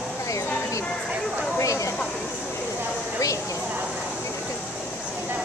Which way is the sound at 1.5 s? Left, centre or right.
Left.